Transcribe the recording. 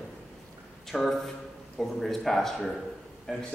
Turf, overgrazed pasture, and